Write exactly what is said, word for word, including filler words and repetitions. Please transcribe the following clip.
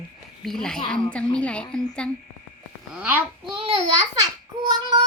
มีหลายอันจัง มีหลายอันจัง แล้วเหนือสัตว์ขั้วโล